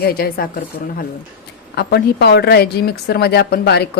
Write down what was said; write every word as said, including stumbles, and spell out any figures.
घ्यायची आहे साखर पूर्ण हलवून. आपण ही पावडर आहे जी मिक्सरमध्ये आपण बारीक.